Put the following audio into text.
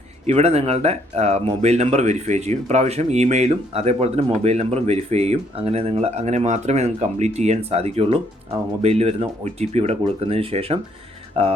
ഇവിടെ നിങ്ങളുടെ mobile number verify ചെയ്യും. ഇപ്രാവശ്യം ഇമെയിലും അതേപോലെ തന്നെ മൊബൈൽ നമ്പറും വെരിഫൈ ചെയ്യും. അങ്ങനെ മാത്രമേ നിങ്ങൾക്ക് കംപ്ലീറ്റ് ചെയ്യാൻ സാധിക്കുകയുള്ളൂ. മൊബൈലിൽ വരുന്ന OTP ഇവിടെ കൊടുക്കുന്നതിന് ശേഷം.